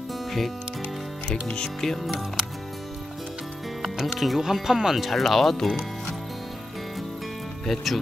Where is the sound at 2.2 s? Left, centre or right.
Centre.